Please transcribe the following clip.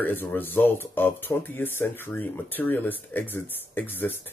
Is a result of 20th century materialist existentialism.